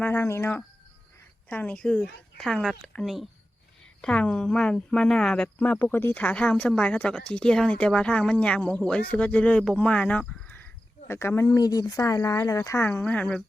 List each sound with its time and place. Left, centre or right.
0.0 s speech: left
1.5 s speech: left
1.7 s speech: centre
2.5 s speech: centre
4.0 s speech: centre
5.8 s speech: left
11.1 s speech: left
11.4 s speech: left
12.0 s speech: left
13.1 s speech: left